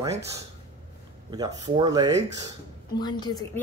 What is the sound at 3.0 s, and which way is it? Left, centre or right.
Speech, centre.